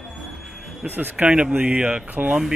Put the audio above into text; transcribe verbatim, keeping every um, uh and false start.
This is kind of the uh, Columbia.